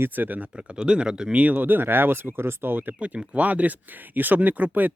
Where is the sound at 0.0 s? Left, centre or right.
Right.